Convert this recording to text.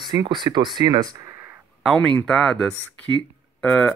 Cinco citocinas aumentadas que